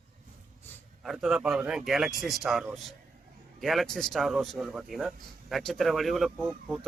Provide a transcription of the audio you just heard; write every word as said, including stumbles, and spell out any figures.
அடுத்ததாக பார்த்தீங்கன்னா Galaxy star rose. Galaxy star ரோஸுங்கிறது பார்த்தீங்கன்னா நட்சத்திர வடிவில் பூ பூத்த.